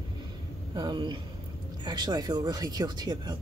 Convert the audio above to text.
Actually, I feel really guilty about